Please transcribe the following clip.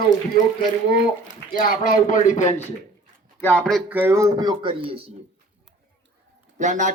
ઉપયોગ કરવો એ આપણા ઉપર ડિપેન્ડ છે કે આપણે કયો ઉપયોગ કરીએ છીએ. ત્યાંના.